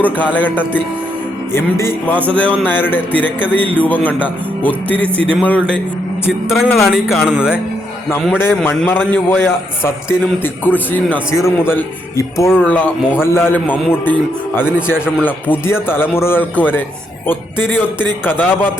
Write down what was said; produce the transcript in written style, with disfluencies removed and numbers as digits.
കാലഘട്ടത്തിൽ MD Vasudevan നായരുടെ തിരക്കഥയിൽ രൂപം കണ്ട ഒത്തിരി സിനിമകളുടെ ചിത്രങ്ങളാണ് ഈ കാണുന്നത്. നമ്മുടെ മൺമറഞ്ഞുപോയ സത്യനും തിക്കുറിശിയും നസീറും മുതൽ ഇപ്പോഴുള്ള മോഹൻലാലും മമ്മൂട്ടിയും അതിനുശേഷമുള്ള പുതിയ തലമുറകൾക്ക് വരെ ഒത്തിരി ഒത്തിരി കഥാപാത്ര.